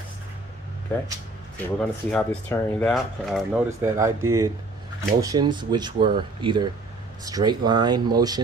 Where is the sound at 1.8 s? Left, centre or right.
Centre.